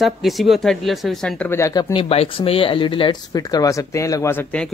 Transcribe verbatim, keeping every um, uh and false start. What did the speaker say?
आप किसी भी authorised dealer service centre पर जाकर अपनी बाइक्स में ये L E D lights fit करवा सकते हैं, लगवा सकते हैं।